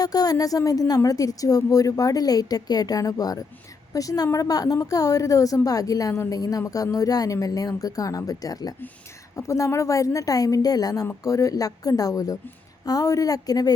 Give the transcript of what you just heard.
ഒക്കെ വന്ന സമയത്ത് നമ്മൾ തിരിച്ചു പോകുമ്പോൾ ഒരുപാട് ലേറ്റൊക്കെ ആയിട്ടാണ് പോകാറ്. പക്ഷെ നമുക്ക് ആ ഒരു ദിവസം ഭാഗ്യമില്ല എന്നുണ്ടെങ്കിൽ നമുക്ക് അന്നൊരു ആനിമലിനെ നമുക്ക് കാണാൻ പറ്റാറില്ല. അപ്പോൾ നമ്മൾ വരുന്ന ടൈമിന്റെ അല്ല, നമുക്കൊരു ലക്ക് ഉണ്ടാവുമല്ലോ, ആ ഒരു ലക്കിനെ.